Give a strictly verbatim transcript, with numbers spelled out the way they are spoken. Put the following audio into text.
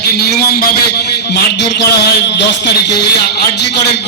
নির্মমভাবে মারধর করা হয় দশ তারিখে। এই আরজি করের।